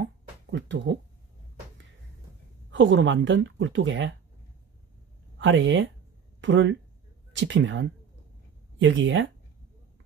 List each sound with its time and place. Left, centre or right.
0.0 s beatboxing: right
2.7 s speech: right
5.4 s speech: right